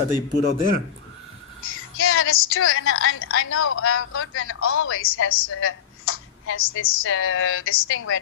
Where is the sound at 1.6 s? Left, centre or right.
Left.